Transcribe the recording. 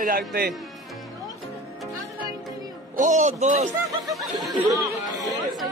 जागते। ओ दोस्त।